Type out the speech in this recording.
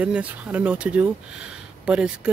Goodness, I don't know what to do, but it's good.